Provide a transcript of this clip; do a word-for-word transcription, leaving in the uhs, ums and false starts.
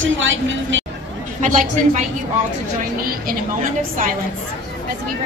Nationwide movement. I'd like to invite you all to join me in a moment of silence as we.